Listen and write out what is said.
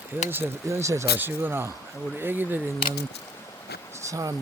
연세 자시거나 우리 애기들 있는 사람.